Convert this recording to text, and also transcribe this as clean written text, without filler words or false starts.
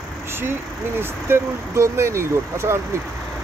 Și Ministerul Domeniilor, așa am numit.